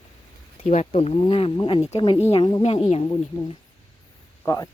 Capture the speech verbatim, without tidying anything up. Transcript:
ที่ว่าต้นงามๆมึงอันนี้จักแม่นอีหยังมึงแม่งอีหยังบุนี่มึง เกาะ